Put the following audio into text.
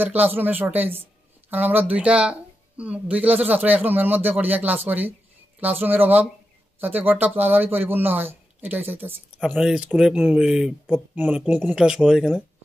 ক্লাসরুমের শর্টেজ, কারণ আমরা দুই ক্লাসের ছাত্র এক রুমের মধ্যে করিয়া ক্লাস করি, ক্লাসরুমের অভাব, যাতে ঘরটা তাড়াতাড়ি পরিপূর্ণ হয়, এটাই চাইতেছি। আপনার স্কুলে মানে কোন কোন ক্লাস হয় এখানে?